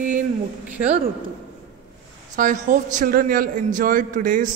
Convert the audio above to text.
तीन मुख्य ऋतू. So I hope, children, you all enjoyed today's.